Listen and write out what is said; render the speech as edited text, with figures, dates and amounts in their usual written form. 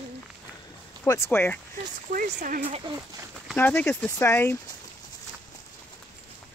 What square? The square sign right there. No, I think it's the same.